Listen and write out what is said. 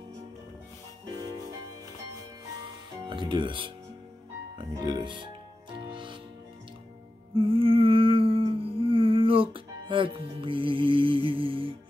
I can do this. I can do this. Look at me.